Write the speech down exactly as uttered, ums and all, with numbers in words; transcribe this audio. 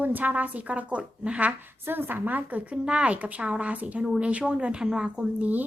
ชาวราศีกรกฎนะคะ ซึ่งสามารถเกิดขึ้นได้กับชาวราศีธนูในช่วงเดือนธันวาคมนี้